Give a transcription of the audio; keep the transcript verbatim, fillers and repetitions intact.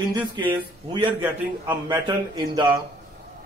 In this case, we are getting a metal in the